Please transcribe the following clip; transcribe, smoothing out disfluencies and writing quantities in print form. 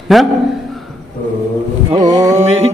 हाँ? मेरी।